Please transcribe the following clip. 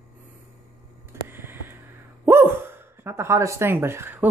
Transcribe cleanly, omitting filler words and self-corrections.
Woo! Not the hottest thing, but woo.